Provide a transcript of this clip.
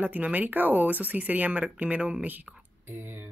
Latinoamérica o eso sí sería primero México?